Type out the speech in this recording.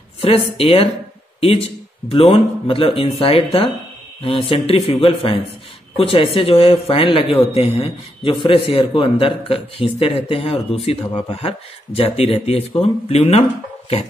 Fresh air is blown मतलब inside the centrifugal fans. कुछ ऐसे जो है फैन लगे होते हैं जो फ्रेश एयर को अंदर खींचते रहते हैं और दूषित हवा बाहर जाती रहती है, इसको हम प्लूनम कहते हैं।